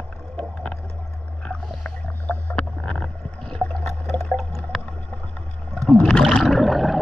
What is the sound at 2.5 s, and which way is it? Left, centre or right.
Boat, centre.